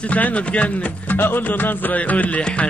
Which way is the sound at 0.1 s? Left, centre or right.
Left.